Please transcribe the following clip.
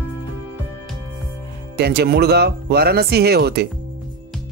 त्यांचे मूळ गाव वाराणसी हे होते.